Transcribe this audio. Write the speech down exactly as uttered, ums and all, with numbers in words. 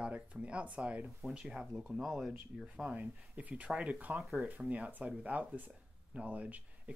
From the outside. Once you have local knowledge, you're fine. If you try to conquer it from the outside without this knowledge, it